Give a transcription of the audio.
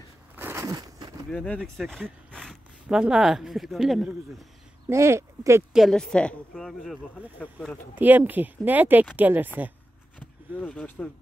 Buraya ne diksek ki? Vallahi bilemem. Güzel. Ne tek gelirse. Toprağı güzel bak hele, hep kara toprak. Diyeyim ki ne tek gelirse. Şurada da taşlar.